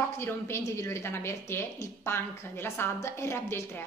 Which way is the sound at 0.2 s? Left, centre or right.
Left.